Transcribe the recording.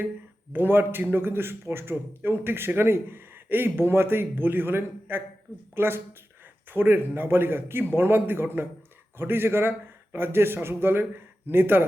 বোমার চিহ্ন কিন্তু স্পষ্ট এবং ঠিক সেখানেই এই বোমাতেই বলি হলেন এক ক্লাস ফোরের নাবালিকা। কি মর্মান্তিক ঘটনা ঘটিয়েছে কারা? রাজ্যের শাসক দলের নেতারা।